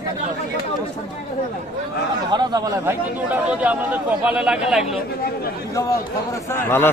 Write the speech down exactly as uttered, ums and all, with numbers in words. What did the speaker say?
ধরা যাবে না ভাই, কিন্তু ওটা যদি আমাদের কপালে লাগে লাগলো। ভালো।